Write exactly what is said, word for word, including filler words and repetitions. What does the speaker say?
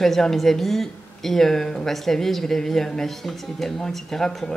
Choisir mes habits et euh, on va se laver, je vais laver euh, ma fille également, et cetera pour